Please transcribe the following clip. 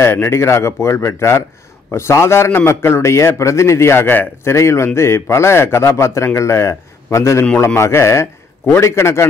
நடிகராக புகழ் பெற்றார். சாதாரண மக்களுடைய பிரதிநிதியாக திரையில் வந்து பல கதாபாத்திரங்களில் வந்ததன் மூலமாக கோடிக்கணக்கான